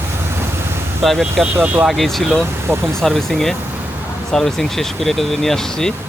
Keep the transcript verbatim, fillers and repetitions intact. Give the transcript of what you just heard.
Private কারটা তো আগেই ছিল প্রথম সার্ভিসিংয়ে, সার্ভিসিং শেষ করে এটা নিয়ে আসছি।